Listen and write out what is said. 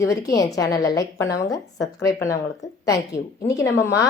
இது வரைக்கும் என் சேனலை லைக் பண்ணவங்க, சப்ஸ்கிரைப் பண்ணவங்களுக்கு thank you. இன்றைக்கி நம்ம